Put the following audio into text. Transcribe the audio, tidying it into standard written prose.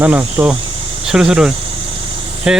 나는 또 철수를 해.